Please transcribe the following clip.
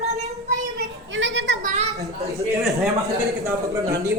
એના કરતા બહાર. એમણે જયા માસા કે તારા પકડો નાની.